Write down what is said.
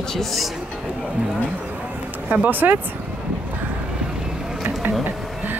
Herr Bosset?